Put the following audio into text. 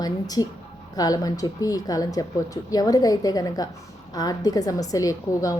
మంచి కాలం అని చెప్పి ఈ కాలం చెప్పవచ్చు. ఎవరికైతే కనుక ఆర్థిక సమస్యలు ఎక్కువగా